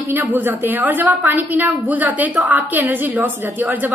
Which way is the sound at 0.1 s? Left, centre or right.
Right.